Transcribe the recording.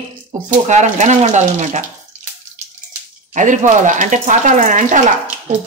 ఉప్పు కారం ఘనంగా ఉండాలన్నమాట. అదిరిపోవాలా అంటే పాతాలని అంటాలా. ఉప్పు.